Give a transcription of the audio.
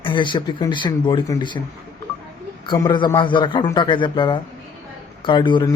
हे अशी आपली condition, body condition. कमरेचा मांस जरा काढून टाकायचा आपल्याला कार्डिओ रनिंग.